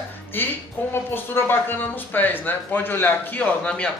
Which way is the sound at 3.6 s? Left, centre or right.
Centre.